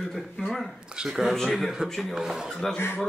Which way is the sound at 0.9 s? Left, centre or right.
Centre.